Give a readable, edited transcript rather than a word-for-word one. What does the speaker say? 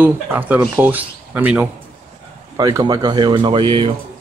After the post, let me know. Probably come back out here with another yayo.